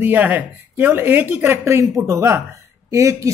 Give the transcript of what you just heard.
दिया है, केवल एक ही करेक्टर इनपुट होगा, एक ही।